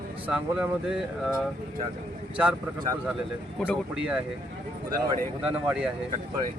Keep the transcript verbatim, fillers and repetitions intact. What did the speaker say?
सांगोल्यामध्ये अ, चार प्रकल्प झालेले आहेत. चोपडी आहे, उदनवाडी, उदानवाडी आहे. कटफळे.